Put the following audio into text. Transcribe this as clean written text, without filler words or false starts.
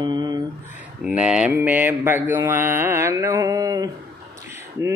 न मैं भगवान हूँ।